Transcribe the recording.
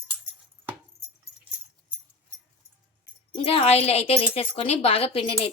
ఇంకా ఆయిల్ అయితే వేసేసుకొని బాగా పిండిని.